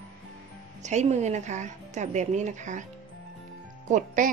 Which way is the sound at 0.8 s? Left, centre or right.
Right.